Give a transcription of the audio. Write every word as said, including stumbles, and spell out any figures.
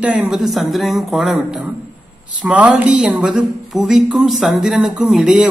என்பது சந்திரனின் கோண விட்டம், ஸ்மால் டி என்பது புவிக்கும் சந்திரனுக்கும் இடையே.